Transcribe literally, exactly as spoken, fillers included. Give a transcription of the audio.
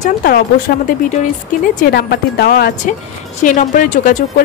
চান তারা অবশ্যই আমাদের ভিডিওর স্ক্রিনে যে নাম্বারটি দেওয়া আছে সেই নম্বরে যোগাযোগ করে।